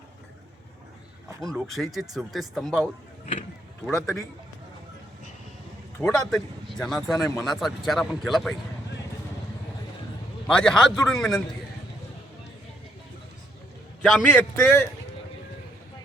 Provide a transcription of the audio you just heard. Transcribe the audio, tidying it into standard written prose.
आपण लोकशाहीचे चौथे स्तंभ आहोत. थोडा तरी जनाचा नाही मनाचा विचार आपण केला पाहिजे. माझे हात जोडून विनंती आहे की आम्ही एकटे.